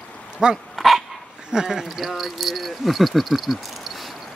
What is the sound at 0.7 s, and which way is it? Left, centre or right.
Dog, centre.